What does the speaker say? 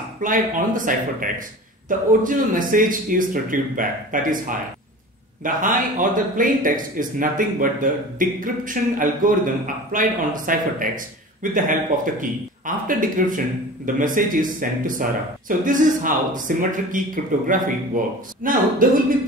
Applied on the ciphertext, the original message is retrieved back, that is hi. The hi or the plain text is nothing but the decryption algorithm applied on the ciphertext with the help of the key. After decryption, the message is sent to Sarah. So this is how the symmetric key cryptography works. Now, there will be